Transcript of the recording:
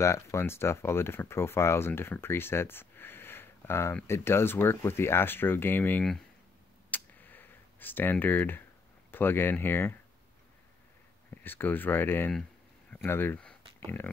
That fun stuff, all the different profiles and different presets. It does work with the Astrogaming standard plugin here. It just goes right in. Another, you know,